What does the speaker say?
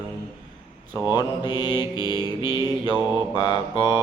สนธิกิริโยปก